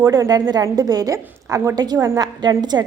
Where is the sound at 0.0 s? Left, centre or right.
Right.